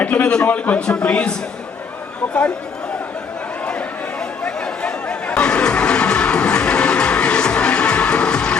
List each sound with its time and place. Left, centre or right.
0.1 s a sound: centre
0.4 s a man's voice: left
0.8 s speech: centre
3.7 s chatter: centre